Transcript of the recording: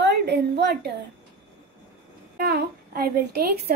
In water. Now I will take some.